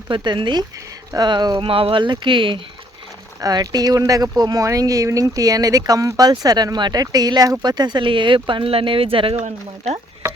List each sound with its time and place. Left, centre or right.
0.1 s speech: right
1.1 s speech: right
3.4 s speech: right
10.2 s a sound: right